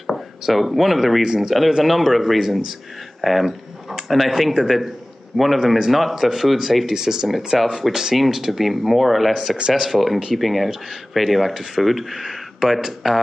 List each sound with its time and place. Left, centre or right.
0.0 s speech: centre
1.2 s speech: centre
1.9 s speech: centre
6.9 s speech: centre
7.5 s speech: centre
7.9 s speech: right
8.2 s speech: centre